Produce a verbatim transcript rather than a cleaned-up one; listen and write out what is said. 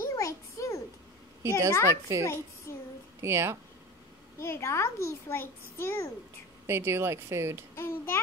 He likes food. Your He does like food. Like food. Yeah. Your doggies like food. They do like food. And that.